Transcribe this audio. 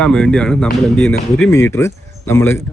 വേണ്ടിയാണ് നമ്മൾ എന്ത് ചെയ്യുന്നത്, 1 മീറ്റർ നമ്മൾ.